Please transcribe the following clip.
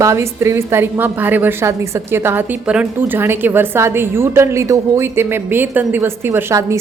22-23 તારીખમાં ભારે વરસાદની શક્યતા હતી, પરંતુ જાણે કે વરસાદે યુ ટર્ન લીધો હોય તેમ 2-3 દિવસથી વરસાદની.